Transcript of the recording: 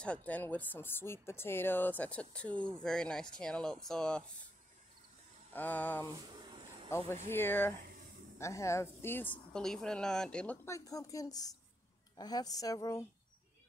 Tucked in with some sweet potatoes. I took two very nice cantaloupes off. Over here, I have these, believe it or not, they look like pumpkins. I have several.